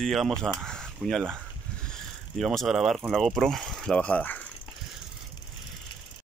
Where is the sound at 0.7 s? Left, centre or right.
Centre.